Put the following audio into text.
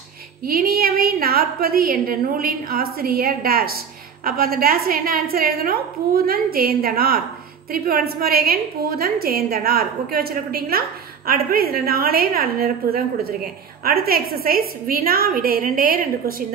இனியவை 40 என்ற நூலின் ஆசிரியர் டேஷ். அப்போ அந்த டேஷ்ல என்ன ஆன்சர் எழுதணும்? பூதஞ்சேந்தனார். திருப்பி once more again Poothanchendhanar. Okay வச்சிருக்கிட்டீங்களா? அடுத்து இதில் 4 4 நிரப்பு தான் கொடுத்துருக்கேன். அடுத்த எக்ஸசைஸ் வினா விடை, ரெண்டே ரெண்டு கொஸ்டின்.